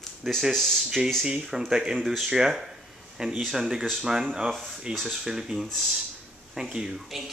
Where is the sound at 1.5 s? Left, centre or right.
Centre.